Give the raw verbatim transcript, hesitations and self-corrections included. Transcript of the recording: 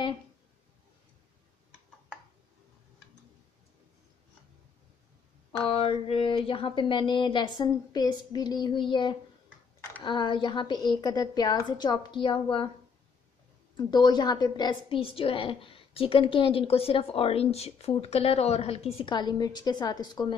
और यहाँ पे मैंने लहसुन पेस्ट भी ली हुई है। यहाँ पे एक अदद प्याज है चॉप किया हुआ, दो यहाँ पे ब्रेस्ट पीस जो है चिकन के हैं जिनको सिर्फ orange food colour और हल्की सी काली मिर्च के साथ इसको मैं।